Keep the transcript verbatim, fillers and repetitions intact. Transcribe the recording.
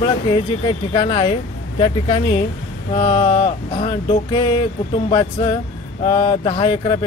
हे जे काही ठिकाण आहे त्या ठिकाणी डोके कुटुंबाचं दहा एकरापेक्षा.